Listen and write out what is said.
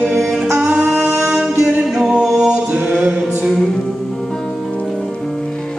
And I'm getting older too.